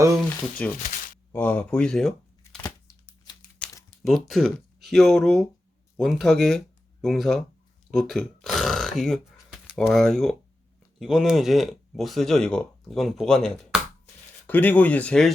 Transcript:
다음 굿즈. 와, 보이세요? 노트, 히어로, 원탁의 용사, 노트. 크, 이거, 와, 이거는 이제 못 쓰죠, 이거. 이거는 보관해야 돼. 그리고 이제 제일